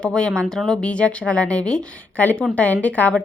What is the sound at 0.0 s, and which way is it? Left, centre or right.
A woman's voice, centre.